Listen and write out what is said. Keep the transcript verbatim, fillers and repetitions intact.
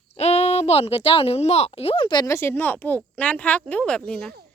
เออบ่อนกับเจ้านี่มันเหมาะอยู่มันเป็นว่าสิเหมาะปลูกนานพักอยู่แบบนี้นะ